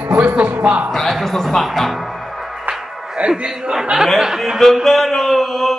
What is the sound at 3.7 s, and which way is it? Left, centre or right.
Speech, centre.